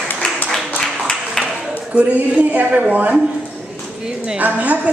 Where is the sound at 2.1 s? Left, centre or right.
Right.